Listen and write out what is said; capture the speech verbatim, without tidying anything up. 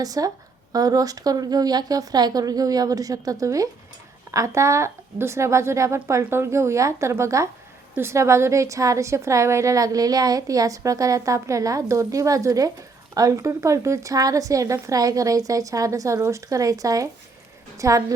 असं रोस्ट करून घेऊया किंवा फ्राय करून घेऊया म्हणू शकता तुम्ही. आता दुसऱ्या बाजूने आपण पलटवून घेऊया. तर बघा, दुसऱ्या बाजूने छान असे फ्राय व्हायला लागलेले आहेत. याच प्रकारे आता आपल्याला दोन्ही बाजूने अलटून पलटून छान असे यांना फ्राय करायचं आहे, छान असा रोस्ट करायचा आहे छान.